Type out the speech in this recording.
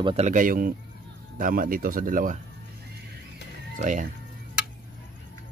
Ba talaga yung tama dito sa dalawa? So ayan.